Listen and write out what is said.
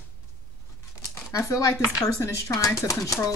I feel like this person is trying to control